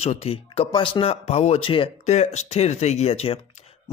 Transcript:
કપાસના ભાવો છે તે સ્થિર થઈ ગયા છે.